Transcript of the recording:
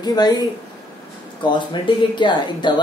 कि भाई कॉस्मेटिक एक क्या है, एक दवा।